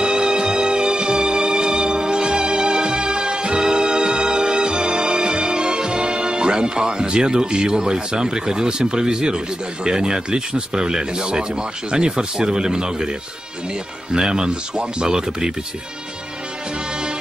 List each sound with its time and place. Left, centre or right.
0.0 s music: right
9.8 s speech: right
14.1 s speech: right